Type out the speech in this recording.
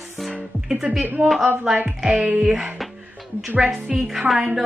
It's a bit more of like a dressy kind